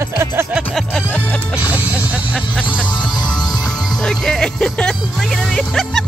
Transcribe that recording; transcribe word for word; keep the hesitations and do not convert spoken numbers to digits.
Okay. Look at me.